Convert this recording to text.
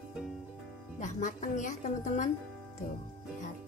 Udah mateng ya teman-teman. Tuh, lihat.